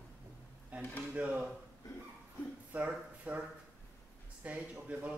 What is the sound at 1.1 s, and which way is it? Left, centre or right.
Speech, centre.